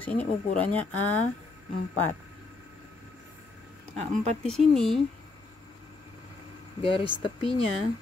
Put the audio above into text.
Ini ukurannya A4. A4 di sini garis tepinya.